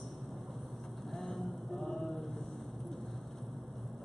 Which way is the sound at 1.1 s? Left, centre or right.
Centre.